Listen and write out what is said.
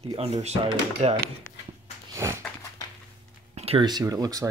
The underside of the deck. Curious to see what it looks like.